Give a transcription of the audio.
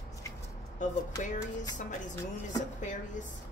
Of Aquarius. Somebody's moon is Aquarius.